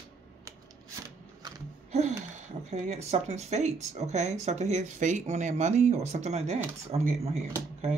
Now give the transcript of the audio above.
Okay, yeah, something's fate, okay? Something here's fate on their money or something like that. I'm getting my hair, okay?